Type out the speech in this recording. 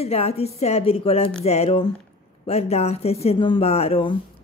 Idrati 6,0. Guardate se non baro.